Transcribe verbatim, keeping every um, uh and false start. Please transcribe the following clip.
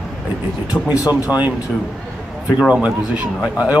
It, it, it took me some time to figure out my position. I, I